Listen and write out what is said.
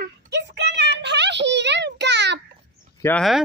इसका नाम है हिरन कार्प। क्या है?